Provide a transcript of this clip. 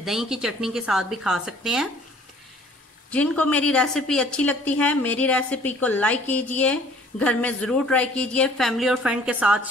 दही की चटनी के साथ भी खा सकते हैं। जिनको मेरी रेसिपी अच्छी लगती है, मेरी रेसिपी को लाइक कीजिए, घर में ज़रूर ट्राई कीजिए, फैमिली और फ्रेंड के साथ।